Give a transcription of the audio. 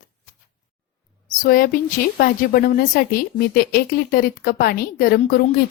सोयाबीनची भाजी बनवण्यासाठी मी ते 1 लिटर इतकं पाणी गरम करून घेतलं.